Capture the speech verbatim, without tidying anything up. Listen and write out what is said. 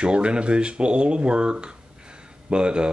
Short and invisible oil will work, but uh,